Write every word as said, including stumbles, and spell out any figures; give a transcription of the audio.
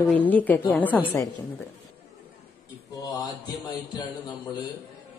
വലിയക്കൊക്കെയാണ് സംസാരിക്കുന്നത്. ഇപ്പോ ആദ്യമായിട്ടാണ് നമ്മള്.